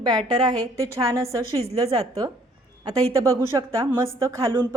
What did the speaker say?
Batter आहे ते छान असं शिजलं जातं. आता इथं बघू शकता मस्त खालून.